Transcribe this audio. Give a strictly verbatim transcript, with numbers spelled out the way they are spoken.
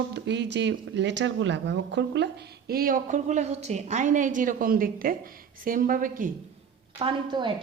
এই যে লেটারগুলা বা অক্ষরগুলা, এই অক্ষরগুলা হচ্ছে আয়নায় যেরকম দেখতে সেমভাবে কি পানিতেও এক।